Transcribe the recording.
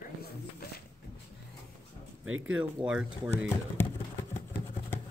Make a water tornado.